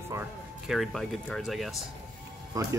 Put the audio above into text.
Far. Carried by good cards, I guess. Fuck yeah.